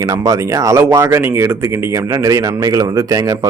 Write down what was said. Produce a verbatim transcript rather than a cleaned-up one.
நம்பாதீங்க. அளவாக நீங்கள் எடுத்துக்கிட்டீங்க அப்படின்னா நிறைய நன்மைகளை வந்து தேங்காய் பால்.